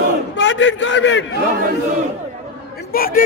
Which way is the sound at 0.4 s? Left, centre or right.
Left.